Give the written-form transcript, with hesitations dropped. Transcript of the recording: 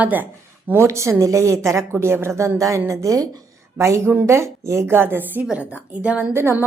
மோட்ச நிலையை தரக்கூடிய விரதம் தான் என்னது? வைகுண்ட ஏகாதசி விரதம். இதை நம்ம